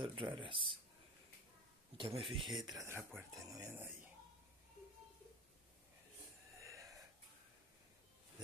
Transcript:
Raras. Ya me fijé detrás de la puerta y no había nadie.